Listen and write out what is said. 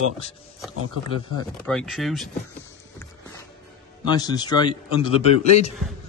Box on a couple of brake shoes. Nice and straight under the boot lid.